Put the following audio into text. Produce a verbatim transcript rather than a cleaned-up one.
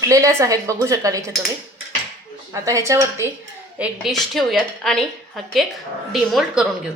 फुटलेल्याच आहेत, बघू शकाल इथे तुम्ही. आता ह्याच्यावरती एक डिश ठेवूयात आणि हा केक डिमोल्ड करून घेऊ.